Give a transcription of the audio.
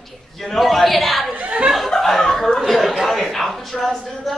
You know, Get out of here. I heard that a guy in Alcatraz did that.